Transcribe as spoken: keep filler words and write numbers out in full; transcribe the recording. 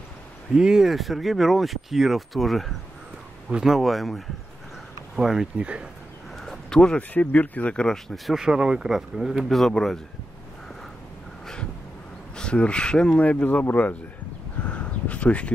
И Сергей Миронович Киров тоже узнаваемый памятник. Тоже все бирки закрашены, все шаровой краской. Это безобразие. Совершенное безобразие. С точки